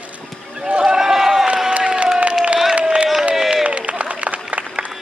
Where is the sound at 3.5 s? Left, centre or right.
Right.